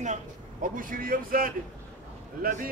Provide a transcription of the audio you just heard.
Wabushiriye uzade. الذين.